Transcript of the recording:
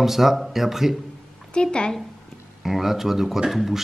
Comme ça, et après. T'étales. Voilà, tu vois de quoi tout boucher.